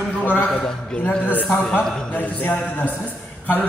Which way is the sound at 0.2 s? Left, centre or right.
Left.